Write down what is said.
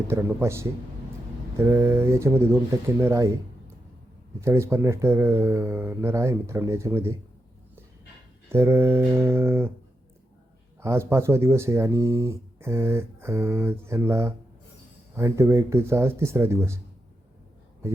मित्रांनो 500. तर याच्यामध्ये 2% नर आहे, 40-50 नर आहे मित्रांनो याच्यामध्ये. तर आज पाचवा दिवस आहे आणि त्यांना अँटीबायोटिकचा आज तिसरा दिवस. म्हणजे.